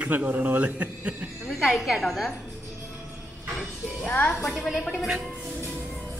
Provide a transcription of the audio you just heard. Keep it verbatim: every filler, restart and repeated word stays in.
എന്നൊക്കെ പറയണ പോലെ. നമുക്ക് കഴിക്കാട്ടോ അത്. ആ, പൊട്ടി പൊട്ടി പൊട്ടി പൊട്ടി.